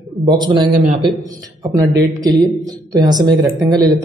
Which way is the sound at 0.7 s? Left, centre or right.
Right.